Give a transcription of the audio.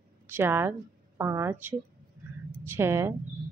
4 5 6।